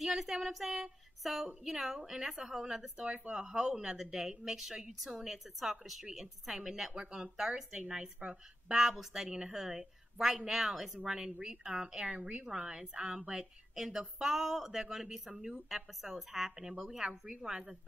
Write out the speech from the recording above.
Do you understand what I'm saying? So, you know, and that's a whole nother story for a whole nother day. Make sure you tune in to Talk of the Street Entertainment Network on Thursday nights for Bible Study in the Hood. Right now, it's running, airing reruns. But in the fall, there are going to be some new episodes happening. But we have reruns of